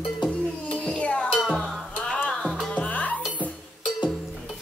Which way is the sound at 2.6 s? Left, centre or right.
Centre.